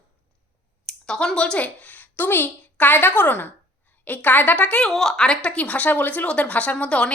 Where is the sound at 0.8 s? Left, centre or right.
Centre.